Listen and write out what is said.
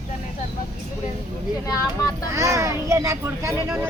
Sir మాకు ఇల్లు లేదు. కూర్చొని మా అత్త. ఇయ్య నా కొడుకనే.